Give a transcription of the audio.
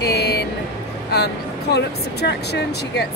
In column subtraction, she gets